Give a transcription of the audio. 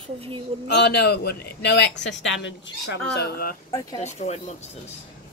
Of you, wouldn't it? Oh no, it wouldn't. No excess damage travels over. Okay. Destroyed monsters.